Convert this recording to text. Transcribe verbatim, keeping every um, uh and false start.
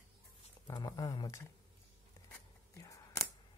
Lama amat sih. Ya.